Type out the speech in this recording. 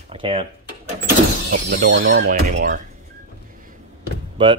I can't open the door normally anymore. But